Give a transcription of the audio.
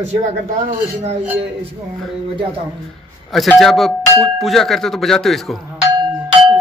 सेवा करता हूँ ना, उसी में ये इसको बजाता हूँ। अच्छा, जब पूजा करते हो तो बजाते हो इसको? हाँ।